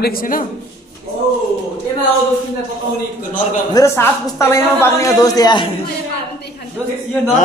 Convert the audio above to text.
लेखेको छैन। मेरो सात पुस्तालाई बाँच्ने दोस्त यार। यो।